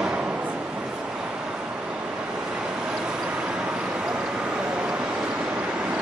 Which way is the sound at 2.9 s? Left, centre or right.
Centre.